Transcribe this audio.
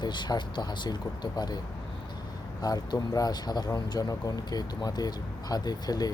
স্বার্থ হাসিল করতে পারে। আর তোমরা সাধারণ জনগণকে তোমাদের ফাঁদে ফেলে।